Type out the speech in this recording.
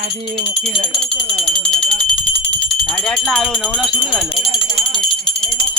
आधी ओके झालं. 8:30ला आलो, 9ला सुरू झालं.